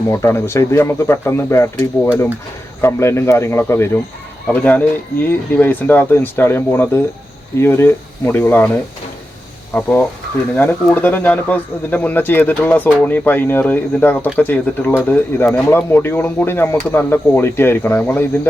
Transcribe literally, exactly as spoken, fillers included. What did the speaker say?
റിമോട്ടാണ്. പക്ഷേ ഇത് നമുക്ക് പെട്ടെന്ന് ബാറ്ററി പോകലും കംപ്ലൈൻറ്റും കാര്യങ്ങളൊക്കെ വരും. അപ്പോൾ ഞാൻ ഈ ഡിവൈസിന്റെ അകത്ത് ഇൻസ്റ്റാൾ ചെയ്യാൻ പോണത് ഈ ഒരു മൊഡ്യൂളാണ്. അപ്പോൾ പിന്നെ ഞാൻ കൂടുതലും ഞാനിപ്പോൾ ഇതിന്റെ മുന്നേ ചെയ്തിട്ടുള്ള സോണി, പയനിയർ ഇതിന്റെ അകത്തൊക്കെ ചെയ്തിട്ടുള്ളത് ഇതാണ്. നമ്മൾ ആ മൊഡ്യൂളും കൂടി നമുക്ക് നല്ല ക്വാളിറ്റി ആയിരിക്കണം. നമ്മൾ ഇതിന്റെ.